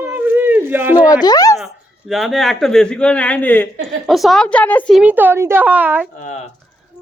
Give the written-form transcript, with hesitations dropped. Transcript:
Lozenges? জানে একটা বেশি করে নেয়নি। ও সব জানে, সীমিত নিতে হয়। হ্যাঁ।